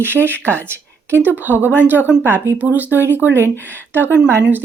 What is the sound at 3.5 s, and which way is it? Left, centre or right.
Speech, left.